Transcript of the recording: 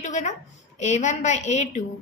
కదా, a1 by a2.